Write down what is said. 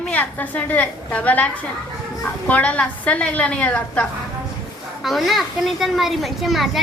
మీ అత్త అంటే double action, కోడలు అస్సలు నెగలని కదా అత్త. అవునా అక్క, నీతో మరి మంచిగా మాట్లాడు.